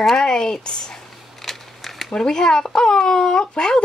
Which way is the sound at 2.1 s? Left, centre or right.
Centre.